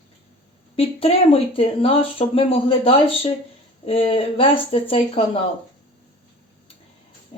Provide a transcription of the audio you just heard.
Підтримуйте нас, щоб ми могли далі вести цей канал.